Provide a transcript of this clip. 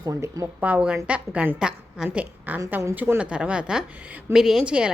ముప్పావు గంట, గంట అంతే. అంత ఉంచుకున్న తర్వాత మీరు ఏం చేయాలి?